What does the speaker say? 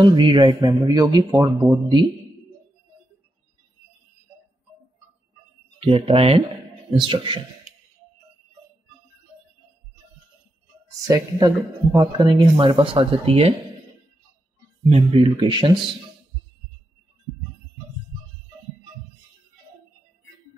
Read write memory होगी for both the data and instruction. Second अगर बात करेंगे हमारे पास आ जाती है मेमोरी लोकेशंस।